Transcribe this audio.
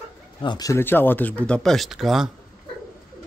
A, przyleciała też Budapesztka.